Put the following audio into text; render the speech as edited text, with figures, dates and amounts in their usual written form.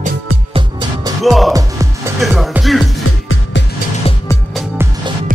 Love is our duty.